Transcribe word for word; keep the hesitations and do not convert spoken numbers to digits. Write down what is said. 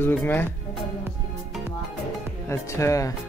Facebook में। अच्छा।